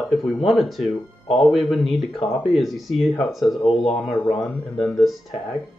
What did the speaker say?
If we wanted to, all we would need to copy is, you see how it says Ollama run and then this tag?